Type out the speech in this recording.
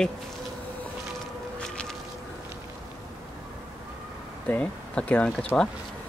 네, 밖에 나오니까 좋아?